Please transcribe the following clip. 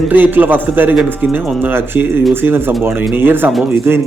ആയിട്ടുള്ള ഫസ്റ്റത്തെ ഒരു ഗൺ സ്കിന്ന് ഒന്ന് ആക്ച്വലി യൂസ് ചെയ്യുന്ന ഒരു സംഭവമാണ്. പിന്നെ ഈ ഒരു സംഭവം ഇത് എനിക്ക്.